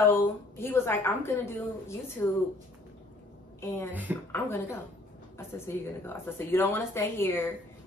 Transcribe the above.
So he was like, I'm gonna do YouTube and I'm gonna go. I said, so you're gonna go? I said, so you don't wanna stay here.